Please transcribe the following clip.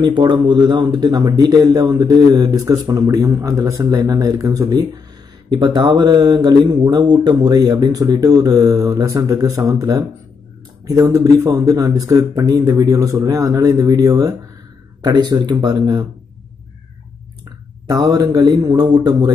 பண்ணி போடும்போது தான் வந்துட்டு நம்ம டீட்டெயில்டாக வந்துட்டு டிஸ்கஸ் பண்ண முடியும் அந்த லெசனில் என்னென்ன இருக்குன்னு சொல்லி. இப்போ தாவரங்களின் உணவூட்ட முறை அப்படின்னு சொல்லிட்டு ஒரு லெசன் இருக்குது செவன்த்தில். இதை வந்து ப்ரீஃபாக வந்து நான் டிஸ்கஸ் பண்ணி இந்த வீடியோவில் சொல்கிறேன். அதனால் இந்த வீடியோவை கடைசி வரைக்கும் பாருங்கள். தாவரங்களின் உணவூட்ட முறை.